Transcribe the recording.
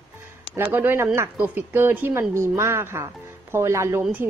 แล้วก็ด้วยน้ำหนักตัว figure ที่มันมีมากค่ะ พอเวลาล้มที